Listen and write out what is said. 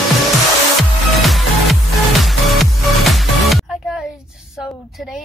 Hi guys, so today